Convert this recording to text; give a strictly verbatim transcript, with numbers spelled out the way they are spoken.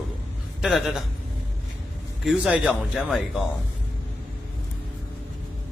တက်တာတက်တာဂယူးဆိုင်ကြအောင်ကျမ်းမာရေးကောင်းအောင်။